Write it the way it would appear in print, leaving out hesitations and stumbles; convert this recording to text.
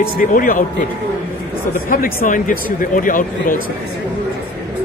It's the audio output. So the public sign gives you the audio output also.